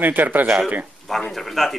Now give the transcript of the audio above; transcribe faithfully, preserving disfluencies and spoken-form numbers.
Interpretati. Vanno interpretati.